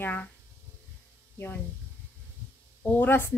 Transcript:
Yun. Oras.